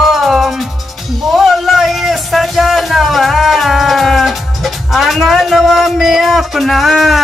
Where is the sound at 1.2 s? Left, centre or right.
Centre.